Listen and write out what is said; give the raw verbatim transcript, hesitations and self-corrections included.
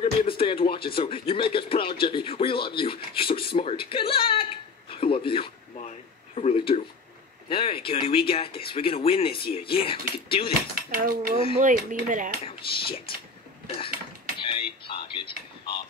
Gonna be in the stands watching, so you make us proud, Jeffy. We love you. You're so smart. Good luck! I love you. Bye. I really do. All right, Cody, we got this. We're gonna win this year. Yeah, we could do this. I will leave it out. Oh, shit. Ugh. K target R.